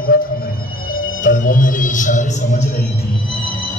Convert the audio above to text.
था मैं, पर वो मेरे इशारे समझ रही थी।